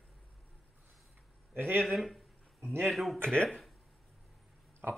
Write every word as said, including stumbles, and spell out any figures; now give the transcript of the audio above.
E hedhim një lugë krip.